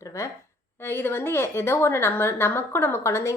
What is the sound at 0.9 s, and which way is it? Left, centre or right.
A woman's voice, left.